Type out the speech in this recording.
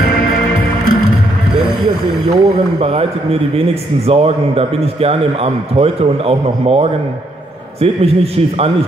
Denn ihr Senioren bereitet mir die wenigsten Sorgen, da bin ich gerne im Amt, heute und auch noch morgen. Seht mich nicht schief an, ich